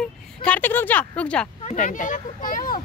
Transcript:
कार्तिक रुक जा, रुक जा। टेंट है।